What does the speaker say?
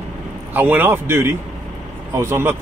I went off duty. I was on my